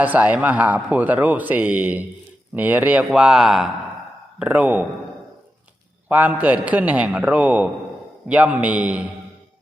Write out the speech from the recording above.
อาศัยมหาภูตรูปสี่ นี้เรียกว่า รูป ความเกิดขึ้นแห่งรูปย่อมมี